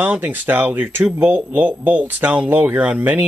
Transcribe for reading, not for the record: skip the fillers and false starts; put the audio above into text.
Mounting style, your two bolts down low here on many